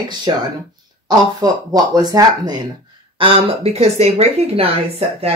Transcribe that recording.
Connection of what was happening. Because they recognize that.